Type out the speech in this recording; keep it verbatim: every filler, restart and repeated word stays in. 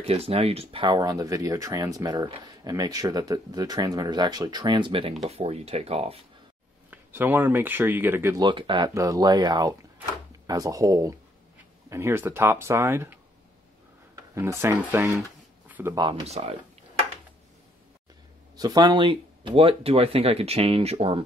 Is now you just power on the video transmitter and make sure that the, the transmitter is actually transmitting before you take off. So I wanted to make sure you get a good look at the layout as a whole. And here's the top side, and the same thing for the bottom side. So finally, what do I think I could change or